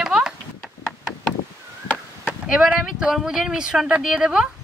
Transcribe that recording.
এবার আমি তরমুজের মিশ্রণটা দিয়ে দেব।